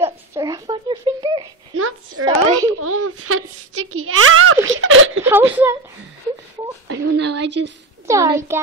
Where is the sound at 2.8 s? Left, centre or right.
Right.